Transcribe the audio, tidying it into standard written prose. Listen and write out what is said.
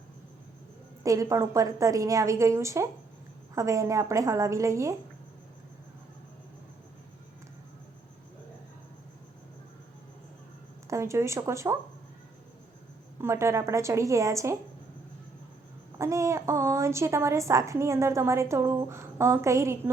તેલ પણ ઉપર તરીને આવી ગયું છે. હવે એને આપણે હલાવી લઈએ. તમે જોઈ શકો છો મટર આપણા ચડી ગયા છે. અને જે તમારે શાકની અંદર તમારે થોડું કઈ રીતનું.